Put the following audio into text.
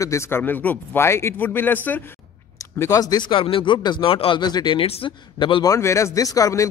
To this carbonyl group. Why it would be lesser? Because this carbonyl group does not always retain its double bond, whereas this carbonyl